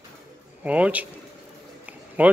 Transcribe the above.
옳지.